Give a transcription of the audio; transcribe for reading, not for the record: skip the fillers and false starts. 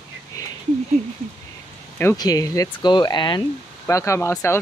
Okay, let's go and welcome ourselves.